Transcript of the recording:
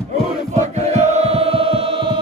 Who the fuck are you?